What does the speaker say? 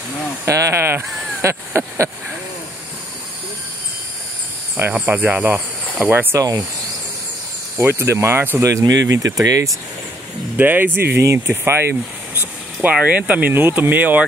Não. Ah. Aí, rapaziada, ó. Agora são 8 de março de 2023, 10h20. Faz 40 minutos, meia hora.